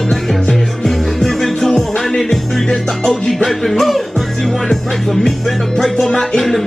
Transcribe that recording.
Like a jet ski. Living to 103, that's the OG great for me. Auntie wanna pray for me, better pray for my enemy.